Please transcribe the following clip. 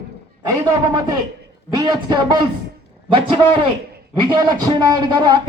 ఐదో బహుమతి BHK bulls బచ్చిగారి Vijayalakshmi Naidu గారు.